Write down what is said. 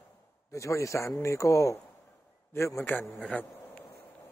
โดยเฉพาะอีสานนี่ก็ เยอะเหมือนกันนะครับ